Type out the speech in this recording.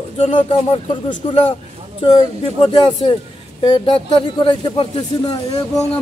জনক আমার খরগোশগুলা বিপদে আছে, ডাক্তারি করাইতে পারতেছি না এবং।